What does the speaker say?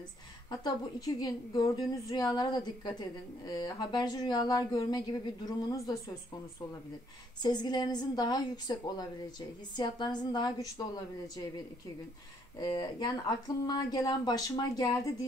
Hatta bu iki gün gördüğünüz rüyalara da dikkat edin. Haberci rüyalar görme gibi bir durumunuz da söz konusu olabilir. Sezgilerinizin daha yüksek olabileceği, hissiyatlarınızın daha güçlü olabileceği bir iki gün. Yani aklıma gelen başıma geldi diye.